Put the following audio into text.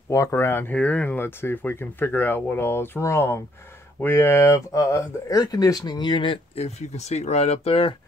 Walk around here and let's see if we can figure out what all is wrong. We have the air conditioning unit, if you can see it right up there.